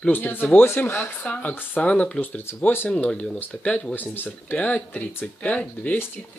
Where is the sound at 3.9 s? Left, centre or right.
Left.